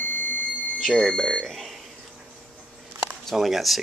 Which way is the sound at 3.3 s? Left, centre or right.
Centre.